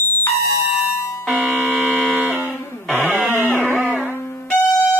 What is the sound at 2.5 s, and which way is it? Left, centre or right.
Music, left.